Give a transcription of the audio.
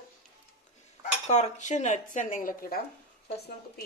കുറച്ച് നട്ട്സ് എന്തെങ്കിലുമൊക്കെ ഇടാം. ഫസ്റ്റ് നമുക്ക്.